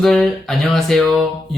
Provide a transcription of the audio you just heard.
안녕하세요.